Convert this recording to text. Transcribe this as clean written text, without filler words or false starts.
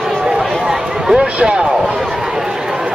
Ruschau.